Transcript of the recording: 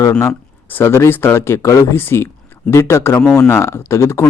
ಸದರಿ ಸ್ಥಳಕ್ಕೆ ಕಳುಹಿಸಿ ದಿಟ್ಟ ಕ್ರಮವನ್ನು ತೆಗೆದುಕೊಂಡು.